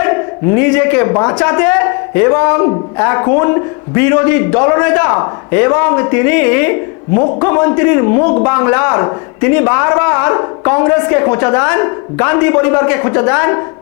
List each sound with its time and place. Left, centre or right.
0.0 s a man's voice: left
7.2 s a man's voice: left
7.4 s a man's voice: left